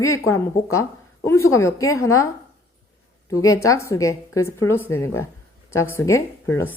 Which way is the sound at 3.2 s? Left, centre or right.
Centre.